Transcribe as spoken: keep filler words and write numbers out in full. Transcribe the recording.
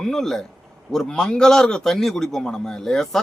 ஒன்றும் இல்லை, ஒரு மங்கலா இருக்கிற தண்ணியை குடிப்போமா நம்ம லேசா.